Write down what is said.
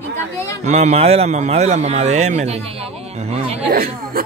Mamá de la mamá de la mamá de Emily. Ajá.